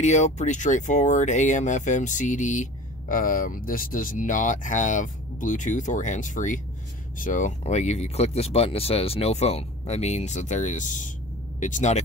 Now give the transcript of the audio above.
Radio, pretty straightforward, AM, FM, CD. This does not have Bluetooth or hands-free. So, like, if you click this button, it says no phone. That means that it's not